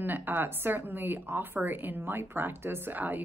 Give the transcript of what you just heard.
Certainly offer in my practice. You